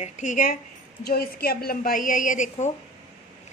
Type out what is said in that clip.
ठीक है। जो इसकी अब लंबाई आई है देखो।